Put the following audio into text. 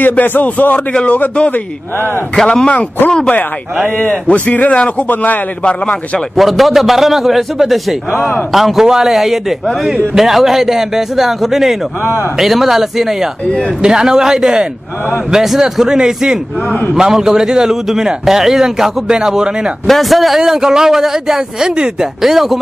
Iyo beesadu soo hordhiga looga doodayey kalamaan kulul bay ahayd, wasiiradaana ku badnaaya layidhi baarlamaanka shalay. War doodda baarlamaanka waxay isu beddeshay aan kuwaalay hayadhe. Dhinac waxay dhaheen beesada aan kordhinayno ciidamadaa la siinayaa, dhinacna waxay dhaheen beesadaad kordhinaysiin maamul goboleedyada lagu dumina ee ciidanka ha ku been abuuranina. Beesada ciidanka loo wada ciddii ansixin diidda ciidanku.